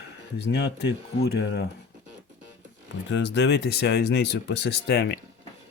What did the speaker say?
Зняти куряра. Роздивитися різницю по системі.